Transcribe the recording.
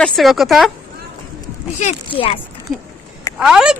Tego kota? Brzydki jest. Ale.